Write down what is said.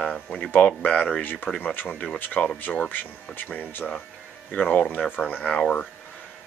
When you bulk batteries, you pretty much want to do what's called absorption, which means you're going to hold them there for an hour.